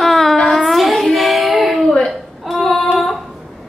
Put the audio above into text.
That's teddy bear. Aww.